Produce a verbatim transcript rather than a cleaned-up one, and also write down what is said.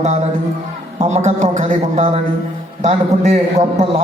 ఉండాలని, నమ్మకత్వం కలిగి ఉండాలని, దానికి ఉండే గొప్ప.